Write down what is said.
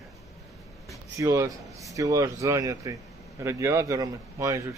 Ціла стелаж зайнятий радіаторами, майже.